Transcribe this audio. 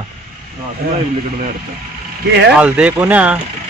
हाँ, तो मैं भी लिकड़ना है। के है? हाल दे कोन्या।